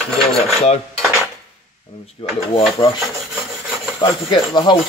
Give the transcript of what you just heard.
Well like so. And then just give it a little wire brush. Don't forget that the whole